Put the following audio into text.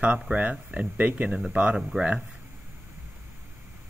Top graph and bacon in the bottom graph.